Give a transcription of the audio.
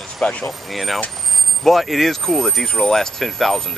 Special, you know. But it is cool that these were the last 10,000.